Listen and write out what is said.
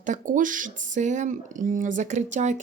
Також це закриття.